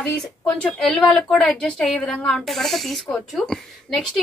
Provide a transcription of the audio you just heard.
అవి కొంచెం ఎల్ వాళ్ళకి కూడా అడ్జస్ట్ అయ్యే విధంగా ఉంటే కనుక తీసుకోవచ్చు. నెక్స్ట్.